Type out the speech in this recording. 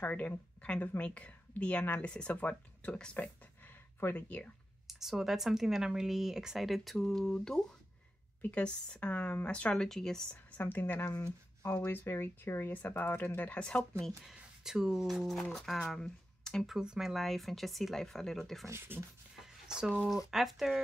Chart and kind of make the analysis of what to expect for the year. So that's something that I'm really excited to do, because astrology is something that I'm always very curious about and that has helped me to improve my life and just see life a little differently. So after